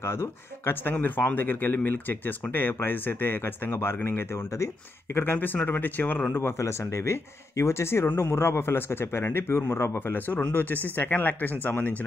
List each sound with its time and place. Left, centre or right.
0.0 s speech: left
6.6 s speech: left